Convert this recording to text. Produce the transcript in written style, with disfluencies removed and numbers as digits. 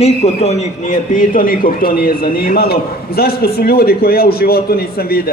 Niko to njih nije pitao, nikog to nije zanimalo. Zašto su ljudi koje ja u životu nisam video?